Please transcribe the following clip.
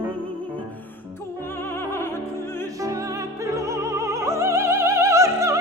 Toi que j'implore.